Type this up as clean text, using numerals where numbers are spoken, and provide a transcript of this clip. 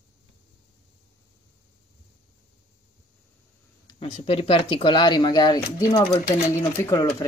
Adesso per i particolari magari di nuovo il pennellino piccolo lo